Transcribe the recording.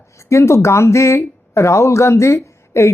কিন্তু রাহুল গান্ধী এই